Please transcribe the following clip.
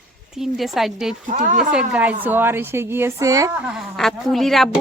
তিনটে সাইডে ফুটে দিয়েছে, গায়ে জ্বর এসে গিয়েছে। আর তুলির আব্বু।